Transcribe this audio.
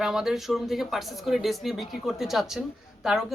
আমাদের শোরুম থেকে পারচেস করে ড্রেস নিয়ে বিক্রি করতে চাচ্ছেন তারাও।